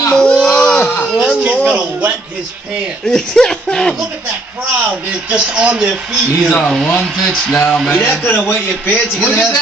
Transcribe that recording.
More. This kid's gonna wet his pants. Look at that crowd. They're just on their feet. He's on one pitch now, man. You're not gonna wet your pants. You're gonna have